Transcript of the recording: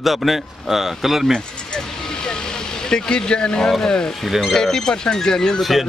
अपने कलर में। टिक्की जेन्युइन है, 80% जेन्युइन।